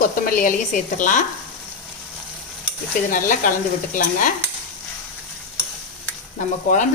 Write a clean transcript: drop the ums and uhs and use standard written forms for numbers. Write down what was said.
கொத்தமல்லி இலையும் சேர்த்துடலாம். இப்போ இது நல்லா கலந்து விட்டுக்கலாங்க. நம்ம குழம்பு.